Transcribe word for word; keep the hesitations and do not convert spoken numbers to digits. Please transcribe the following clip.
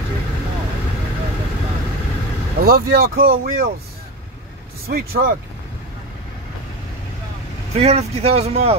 I love the Alcoa wheels. It's a sweet truck. three hundred fifty thousand miles.